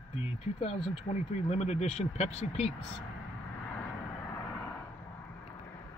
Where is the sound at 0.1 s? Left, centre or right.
Left.